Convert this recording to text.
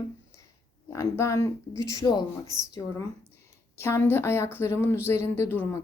Yani ben güçlü olmak istiyorum. Kendi ayaklarımın üzerinde durmak.